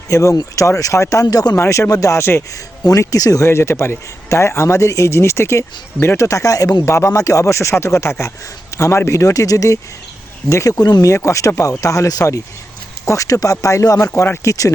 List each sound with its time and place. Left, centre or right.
0.1 s speech: left
1.5 s speech: left
1.9 s speech: left
3.0 s speech: left
3.4 s speech: left
6.1 s speech: left
11.0 s speech: left